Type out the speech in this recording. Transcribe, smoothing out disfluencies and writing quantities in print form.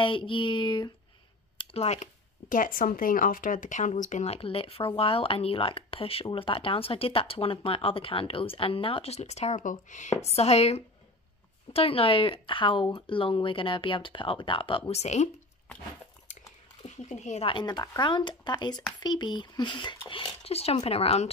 You like get something after the candle's been like lit for a while and you like push all of that down. So I did that to one of my other candles and now it just looks terrible. So don't know how long we're gonna be able to put up with that, but we'll see. If you can hear that in the background, that is Phoebe just jumping around.